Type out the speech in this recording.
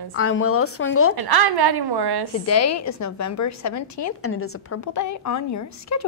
I'm Willow Swingle. And I'm Maddie Morris. Today is November 17th, and it is a purple day on your schedule.